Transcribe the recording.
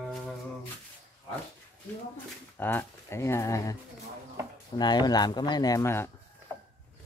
Đó, để hôm nay mình làm có mấy anh em.